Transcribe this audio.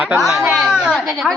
हातात नाही.